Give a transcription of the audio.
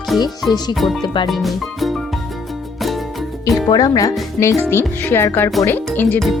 খেয়ে শেষই করতে পারিনি। এরপর আমরা নেক্সট দিন শেয়ার কার করে এনজেপি।